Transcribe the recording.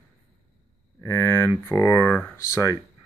And for sight.